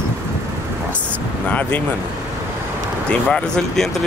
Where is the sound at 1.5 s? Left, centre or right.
Centre.